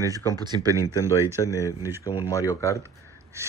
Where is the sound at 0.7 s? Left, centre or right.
Centre.